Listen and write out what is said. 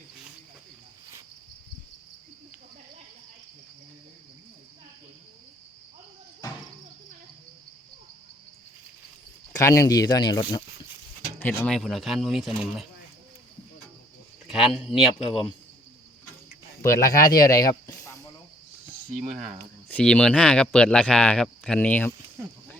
คันยังดีตัวนี้รถเนาะ เห็ดเอาไหมผุนคันไม่มีสนิมเลย คันเนียบครับผม เปิดราคาที่อะไรครับ 45,000ครับ 45,000ครับ เปิดราคาครับคันนี้ครับ